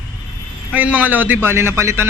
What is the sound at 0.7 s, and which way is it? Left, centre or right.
A man's voice, centre.